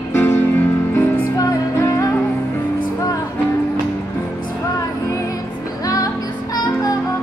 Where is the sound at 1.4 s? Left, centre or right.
Left.